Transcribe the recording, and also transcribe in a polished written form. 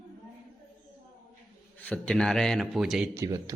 ಸತ್ಯನಾರಾಯಣ ಪೂಜೆ ಇತ್ತು ಇವತ್ತು.